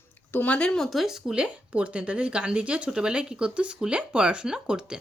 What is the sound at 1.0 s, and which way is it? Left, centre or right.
Speech, centre.